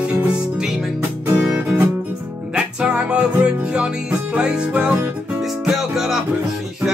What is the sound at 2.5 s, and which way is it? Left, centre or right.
Music, centre.